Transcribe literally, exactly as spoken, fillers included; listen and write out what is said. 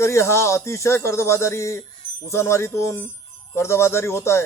तरी हा अतिशय कर्जबाजारी, उसनवारीतून कर्जबाजारी होत आहे.